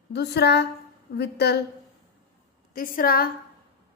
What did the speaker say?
दूसरा वित्तल, तीसरा।